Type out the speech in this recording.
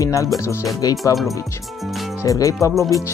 Final versus Sergei Pavlovich. Sergei Pavlovich